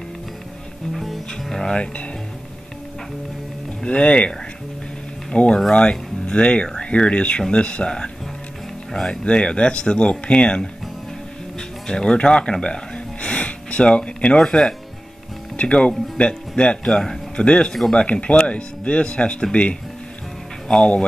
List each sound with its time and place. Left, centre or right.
0.9 s music: centre
1.6 s speech: centre
3.8 s speech: left; by 9.2 s centre
9.2 s speech: left
11.9 s speech: centre
15.5 s speech: left
17.4 s speech: left